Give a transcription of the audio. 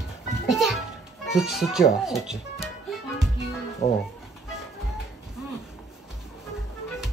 そっちはそっち。うん。